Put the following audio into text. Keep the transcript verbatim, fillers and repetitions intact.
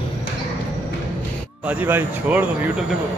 बाजी भाई छोड़ दो यूट्यूब देखो।